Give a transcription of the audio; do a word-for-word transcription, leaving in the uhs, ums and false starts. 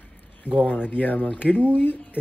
Gohan abbiamo anche lui.